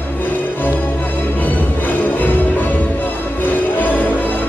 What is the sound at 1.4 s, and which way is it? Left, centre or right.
Music, left.